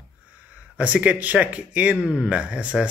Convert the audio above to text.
Así que check in, esa.